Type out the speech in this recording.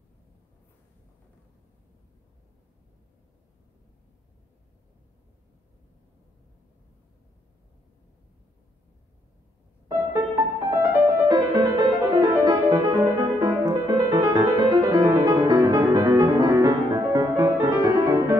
(no speech)